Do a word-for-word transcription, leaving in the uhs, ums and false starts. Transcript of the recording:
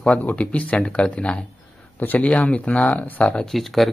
बाद O T P send कर देना है। तो चलिए हम इतना सारा चीज़ कर।